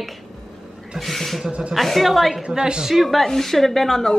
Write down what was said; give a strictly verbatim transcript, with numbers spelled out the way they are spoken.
I feel like the shoe button should have been on the